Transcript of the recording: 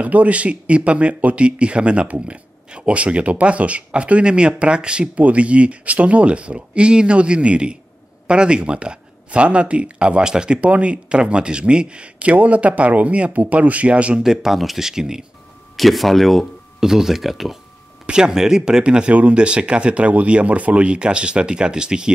Αναγνώριση είπαμε ότι είχαμε να πούμε. Όσο για το πάθος, αυτό είναι μια πράξη που οδηγεί στον όλεθρο ή είναι οδυνηρή. Παραδείγματα: θάνατοι, αβάσταχτοι πόνοι, τραυματισμοί και όλα τα παρόμοια που παρουσιάζονται πάνω στη σκηνή. Κεφάλαιο 12. Ποια μέρη πρέπει να θεωρούνται σε κάθε τραγωδία μορφολογικά συστατικά της στοιχεία;